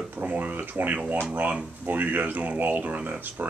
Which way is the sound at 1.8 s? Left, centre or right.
Right.